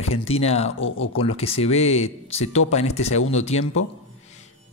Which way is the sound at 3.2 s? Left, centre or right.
Left.